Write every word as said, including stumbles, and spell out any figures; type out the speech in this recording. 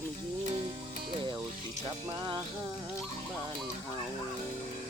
มี แล้วสิกลับมาหา บ้านเฮา